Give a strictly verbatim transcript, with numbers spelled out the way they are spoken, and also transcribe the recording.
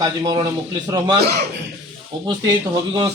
কাজী মৌলানা মুখলিসুর রহমান, উপস্থিত হবিগঞ্জ।